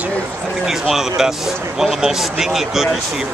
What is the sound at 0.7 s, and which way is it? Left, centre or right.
Speech, centre.